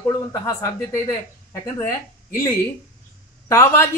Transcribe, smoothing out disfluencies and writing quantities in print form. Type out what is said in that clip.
ಕೊಳ್ಳುವಂತಹ ಸಾಧ್ಯತೆ ಇದೆ. ಯಾಕಂದ್ರೆ ಇಲ್ಲಿ ತಾವಾಗಿ.